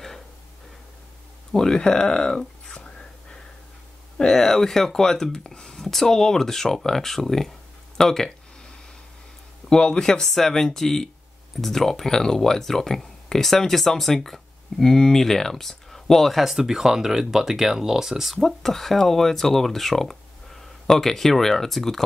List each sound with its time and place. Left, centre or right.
1.5 s speech: centre
4.2 s speech: centre
9.7 s speech: centre
18.4 s speech: centre